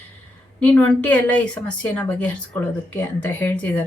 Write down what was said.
ನೀನು ಒಂಟಿ ಅಲ್ಲ ಈ ಸಮಸ್ಯೆನ ಬಗೆಹರಿಸ್ಕೊಳ್ಳೋದಕ್ಕೆ ಅಂತ ಹೇಳ್ತಿದ್ದಾರೆ.